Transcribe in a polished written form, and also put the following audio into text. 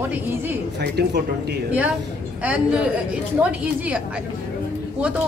Not easy. Fighting for 20 years. Yeah, and it's not easy. वो तो।